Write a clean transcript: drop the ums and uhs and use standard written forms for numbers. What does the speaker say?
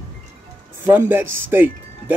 From that state,